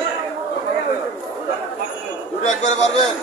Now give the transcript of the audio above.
দুটো একবারে পারবেন?